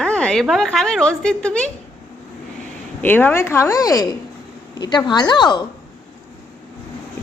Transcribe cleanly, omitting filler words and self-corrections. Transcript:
হ্যাঁ, এভাবে খাবে রোজ দিন তুমি? এভাবে খাবে? এটা ভালো।